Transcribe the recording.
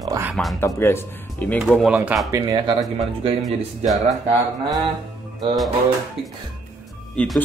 Wah, mantap guys. Ini gue mau lengkapin ya, karena gimana juga ini menjadi sejarah, karena Olympic itu.